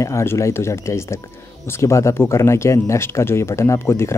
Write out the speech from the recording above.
8 जुलाई 2023 तक। उसके बाद आपको करना क्या है, नेक्स्ट का जो ये बटन आपको दिख रहा।